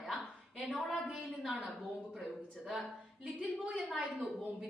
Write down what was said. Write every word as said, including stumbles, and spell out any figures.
Enola ഗേയിൽ നിന്നാണ് bomb പ്രയോഗിച്ചത്. Little boy എന്നായിരുന്നു ബോംബിന്റെ.